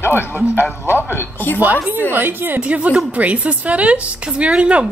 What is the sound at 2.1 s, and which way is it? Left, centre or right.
Speech, right.